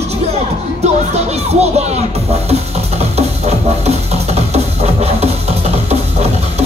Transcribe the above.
Dźwięk to ostatnie słowa.